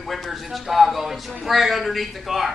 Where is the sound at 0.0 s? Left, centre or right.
Centre.